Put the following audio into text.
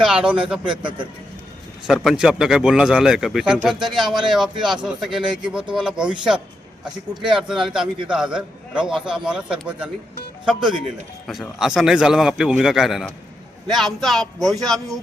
अडवण्याचा प्रयत्न करतील. सरपंच, आपलं काही बोलणं झालं आहे का भेटिंग? सरपंचांनी आम्हाला या बाबतीत आश्वस्त केलं आहे की तुम्हाला भविष्यात अशी कुठलीही अडचण आली तर आम्ही तिथं हजर राहू, असं आम्हाला सरपंचांनी शब्द दिलेला आहे. असं नाही झालं मग आपली भूमिका काय राहणार? नाही, आमचा भविष्यात आम्ही.